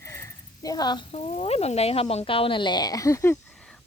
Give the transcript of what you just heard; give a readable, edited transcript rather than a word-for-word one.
นี่ค่ะโอ้ยหมองใดค่ะหมองเก่านั่นแหละ